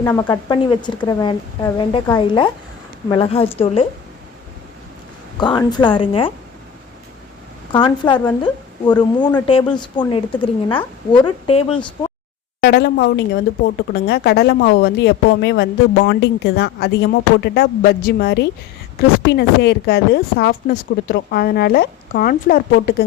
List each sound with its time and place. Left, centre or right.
0.0 s a woman's voice: centre
5.4 s a woman's voice: centre
7.7 s a woman's voice: centre
12.5 s a woman's voice: left